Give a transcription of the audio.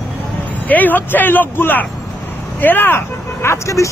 এই হচ্ছে এই লোকগুলা। এরা আজকে।